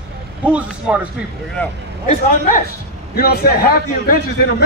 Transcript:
Who is the smartest people? It's unmatched. You know what I'm saying? Half the inventions in America.